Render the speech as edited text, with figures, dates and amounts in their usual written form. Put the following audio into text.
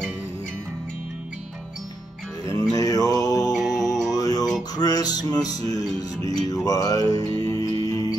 And may all your Christmases be white.